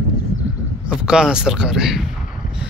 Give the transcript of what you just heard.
अब कहाँ सरकार है।